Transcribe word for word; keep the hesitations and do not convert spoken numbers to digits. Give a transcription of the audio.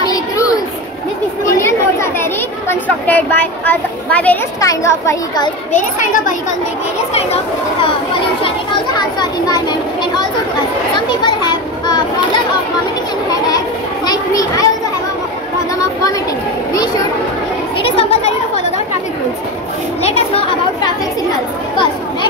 Rules. Indian roads are very constructed by uh, by various kinds of vehicles. Various kinds of vehicles make various kinds of uh, pollution. It also harms our environment and also to us. Some people have a uh, problem of vomiting and headache. Like me, I also have a problem of vomiting. We should. It is compulsory to follow the traffic rules. Let us know about traffic signals. First, red.